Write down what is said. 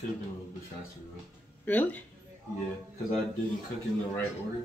Could have been a little bit faster though. Really? Yeah, because I didn't cook in the right order.